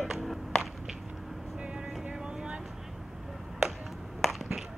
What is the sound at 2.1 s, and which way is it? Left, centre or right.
Vehicle, centre.